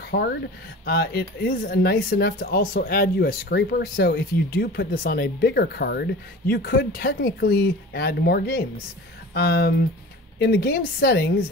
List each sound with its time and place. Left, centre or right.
0.1 s speech: left